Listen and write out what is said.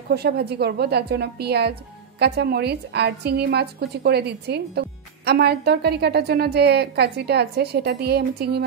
খোসা ভাজি করব, তার জন্য পেঁয়াজ, কাঁচামরিচ আর চিংড়ি মাছ কুচি করে দিচ্ছি। তো আমার তরকারি কাটার জন্য যে কাঁচিটা আছে সেটা দিয়ে আমি চিংড়ি